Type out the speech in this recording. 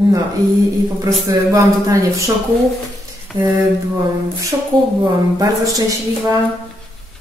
No i po prostu byłam totalnie w szoku. Byłam w szoku, byłam bardzo szczęśliwa.